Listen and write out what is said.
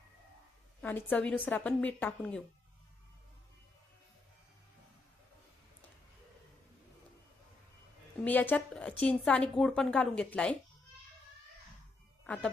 आणि चवीनुसार आपण मीठ टाकून घेऊ. मी याच्यात चिंच आणि गूळ पण घालून घेतला आहे. आता.